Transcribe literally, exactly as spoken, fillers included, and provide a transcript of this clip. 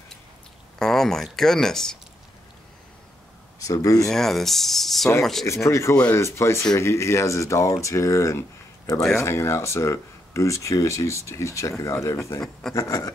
Oh my goodness. So Boo's, Yeah, there's so much. Jack, It's yeah. pretty cool at his place here. He, he has his dogs here and everybody's Yeah. hanging out. So Boo's curious. He's, he's checking out everything.